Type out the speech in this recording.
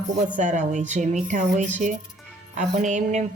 ખૂબ જ સારા હોય છે, મીઠા હોય છે. આપણને એમને.